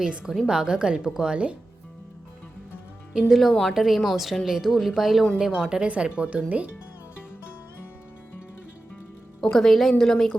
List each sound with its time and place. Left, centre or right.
0.0 s a woman's voice: right
3.1 s a woman's voice: centre; by 6.7 s right
9.4 s a woman's voice: centre